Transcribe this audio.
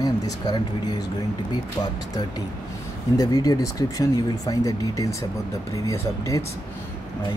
And this current video is going to be part 30. In the video description you will find the details about the previous updates.